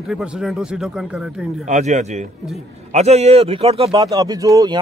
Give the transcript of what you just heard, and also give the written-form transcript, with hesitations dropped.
President हूँ शिडोकान karate India. हाँ जी, हाँ जी। जी। अच्छा, ये रिकॉर्ड का बात अभी जो यहाँ।